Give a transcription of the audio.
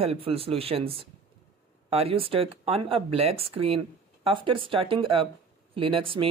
Helpful solutions. Are you stuck on a black screen after starting up Linux Mint?